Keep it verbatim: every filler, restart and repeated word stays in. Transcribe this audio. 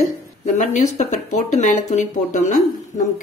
இந்த மாதிரி news paper போட்டு மேலே துணி போட்டோம்னா நமக்கு.